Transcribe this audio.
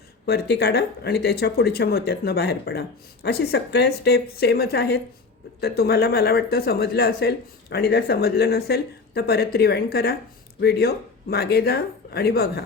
वरती काढा आणि त्याच्या पुढच्या मोत्यातनं बाहेर पडा. अशी सगळ्या स्टेप सेमच आहेत. तर तुम्हाला मला वाटतं समजलं असेल आणि जर समजलं नसेल तर परत रिवाइंड करा व्हिडिओ, मागे जा आणि बघा.